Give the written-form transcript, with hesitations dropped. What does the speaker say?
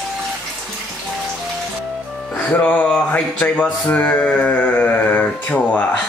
風呂入っちゃいます。今日は。